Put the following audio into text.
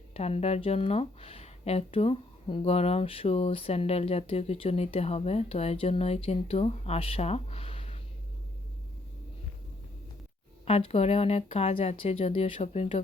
ঠান্ডার জন্য একটু গরম শু, স্যান্ডেল জাতীয় কিছু নিতে হবে, তো এই জন্যই কিন্তু আসা। আজ ঘরে অনেক কাজ আছে, যদিও শপিং।